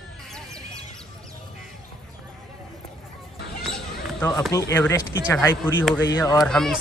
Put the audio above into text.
तो अपनी एवरेस्ट की चढ़ाई पूरी हो गई है और हम इस